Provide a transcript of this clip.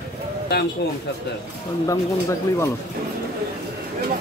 দাম কম সপ্তাহ। দাম কম থাকলেই ভালো।